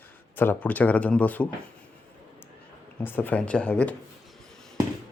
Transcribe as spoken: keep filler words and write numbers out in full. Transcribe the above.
चला, पुढच्या घरात जाऊन बसू मस्त फॅनच्या हवेत.